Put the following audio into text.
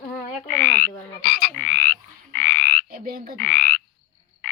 হ্যাঁ, এক লগে হাত দেবার মাথা। এ ব্যাংক।